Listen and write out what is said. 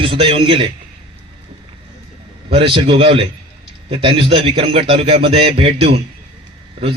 सुद्धा येऊन गेले, भरत शेठ गोगावले, तर त्यांनी सुद्धा विक्रमगड तालुक्यामध्ये भेट देऊन.